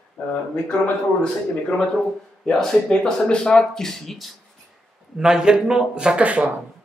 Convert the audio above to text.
Mikrometrů do 10 mikrometrů je asi 75 tisíc na jedno zakašlání.